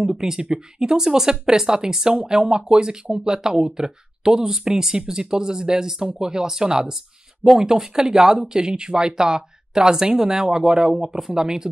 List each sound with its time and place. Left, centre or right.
0.0 s speech: centre